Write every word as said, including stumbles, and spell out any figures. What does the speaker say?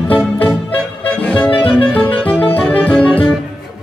(no speech)